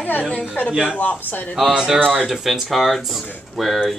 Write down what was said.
I got an incredibly lopsided hand. There are defense cards where.